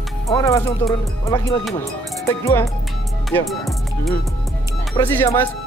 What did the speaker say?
Orang langsung turun lagi-lagi, Mas. Take 2. Ya. Persis ya, Mas.